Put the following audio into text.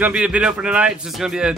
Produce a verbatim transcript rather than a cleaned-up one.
Gonna be the video for tonight. It's just gonna be a